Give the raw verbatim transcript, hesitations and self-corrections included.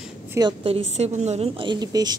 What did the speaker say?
Fiyatları ise bunların elli beş.